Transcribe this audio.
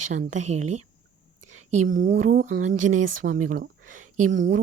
ಅಂತ ಹೇಳಿ. ಈ ಮೂರು ಆಂಜನೇಯ ಸ್ವಾಮಿಗಳು, ಈ ಮೂರು.